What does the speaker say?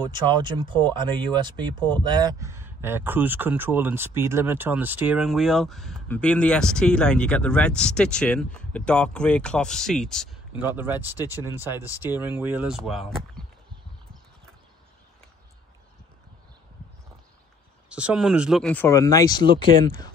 Charging port and a USB port there. Cruise control and speed limiter on the steering wheel. And being the ST line, you get the red stitching, the dark grey cloth seats, and got the red stitching inside the steering wheel as well. So someone who's looking for a nice looking,